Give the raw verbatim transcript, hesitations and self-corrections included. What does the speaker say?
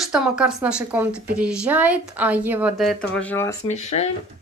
Что Макар с нашей комнаты переезжает, а Ева до этого жила с Мишель.